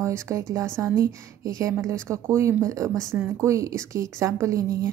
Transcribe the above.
और इसका एक लासानी एक है, मतलब इसका कोई मसला, कोई इसकी एग्जाम्पल ही नहीं है।